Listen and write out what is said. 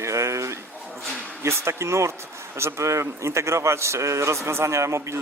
Jest taki nurt, żeby integrować rozwiązania mobilne.